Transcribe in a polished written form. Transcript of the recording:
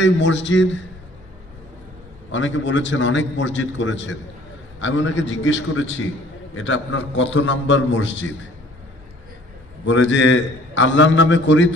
এই মসজিদ অনেকে বলেছেন অনেক মসজিদ করেছেন। আমি ওনাকে জিজ্ঞেস করেছি এটা আপনার কত নাম্বার মসজিদ? বলে যে আল্লাহর নামে করি।